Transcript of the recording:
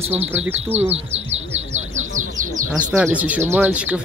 Вам продиктую. Остались еще мальчиков.